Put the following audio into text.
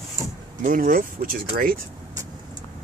Moonroof, which is great.